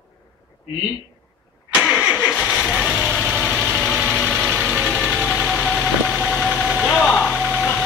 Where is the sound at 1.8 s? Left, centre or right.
Centre.